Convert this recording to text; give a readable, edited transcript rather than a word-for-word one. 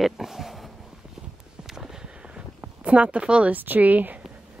It's not the fullest tree.